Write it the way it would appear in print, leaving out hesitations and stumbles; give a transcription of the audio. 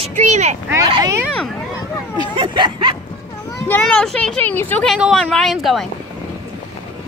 Stream it. I am. No, Shane, you still can't go on. Ryan's going.